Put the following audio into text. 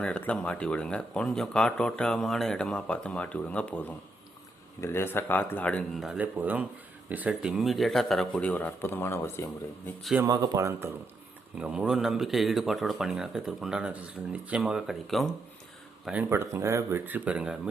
இடத்துல மாட்டி விடுங்க. கொஞ்சம் காற்றோட்டமான இடமா பார்த்து மாட்டி விடுங்க, போதும். இது லேசாக காற்றுல ஆடி இருந்தாலே போதும், ரிசல்ட் இம்மிடியேட்டாக தரக்கூடிய ஒரு அற்புதமான வசிய முறை. நிச்சயமாக பலன் தரும். நீங்கள் முழு நம்பிக்கை ஈடுபாட்டோடு பண்ணிங்கனாக்கா இதற்குண்டான ரிசல்ட் நிச்சயமாக கிடைக்கும். பயன்படுத்துங்க, வெற்றி பெறுங்க.